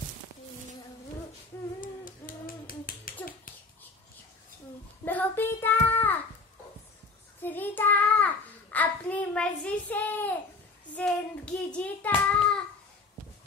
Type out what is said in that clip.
मैं हूँ पीता सरीता, अपनी मर्जी से जिंदगी जीता।